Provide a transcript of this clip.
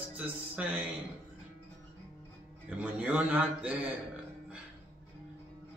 The same. And when you're not there,